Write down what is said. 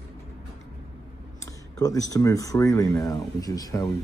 Got this to move freely now, which is how we